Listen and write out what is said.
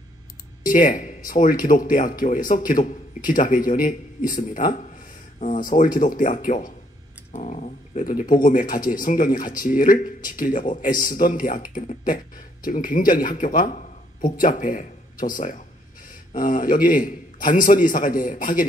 시에 서울기독대학교에서 기자회견이 있습니다. 서울기독대학교, 그래도 이제 복음의 가치, 성경의 가치를 지키려고 애쓰던 대학교인데 지금 굉장히 학교가 복잡해졌어요. 여기 관선이사가 이제 파견.